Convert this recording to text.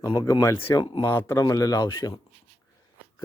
നമുക്ക് മത്സ്യം മാത്രമല്ലല്ലോ ആവശ്യം.